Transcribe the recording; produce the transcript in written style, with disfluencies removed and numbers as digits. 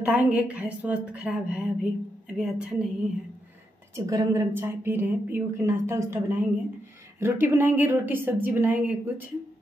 बताएंगे काहे स्वास्थ्य खराब है, अभी अभी अच्छा नहीं है। तो गरम गरम चाय पी रहे हैं, पियो के नाश्ता उस्ता बनाएंगे, रोटी बनाएंगे, रोटी सब्जी बनाएंगे कुछ।